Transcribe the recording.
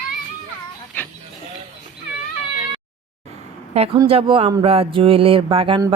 এখন যাব আমরা জুয়েলের বাগান।